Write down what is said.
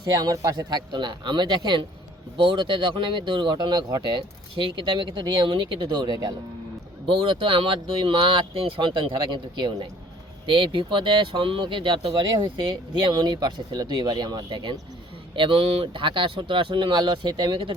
সে আমার পাশে থাকতো না। আমি দেখেন বগুড়াতে যখন আমি দুর্ঘটনা ঘটে সেই কিন্তু আমি কিন্তু রিয়ামণি কিন্তু দৌড়ে গেল। বগুড়াতে আমার দুই মা আর তিন সন্তান ছাড়া কিন্তু কেউ নাই। তো এই বিপদের সম্মুখে যতবারই হয়েছে রিয়ামণির পাশে ছিল দুইবারই আমার দেখেন। এবং ঢাকা 17 আসনে মারলো সেই টাইমে কিন্তু।